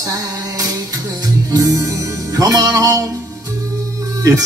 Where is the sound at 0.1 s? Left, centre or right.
Right.